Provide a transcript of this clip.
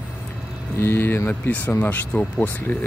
И написано, что после